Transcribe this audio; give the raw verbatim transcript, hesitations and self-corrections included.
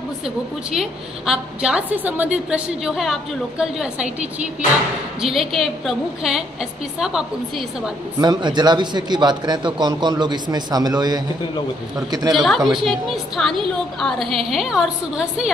मुझसे वो पूछिए। आप जांच से संबंधित प्रश्न जो है, आप जो लोकल जो एसआईटी चीफ या जिले के प्रमुख हैं एसपी साहब, आप उनसे ये सवाल पूछ। मैम, जलाभिषेक की बात करें तो कौन कौन लोग इसमें शामिल हुए हैं कितने लोग थे और कितने लोग जलाभिषेक में स्थानीय लोग आ रहे हैं और सुबह से।